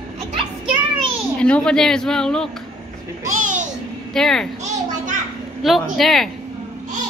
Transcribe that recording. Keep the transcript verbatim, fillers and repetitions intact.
I got scary. And over there as well, look. Hey. There. Hey, wake up. Look there. Hey.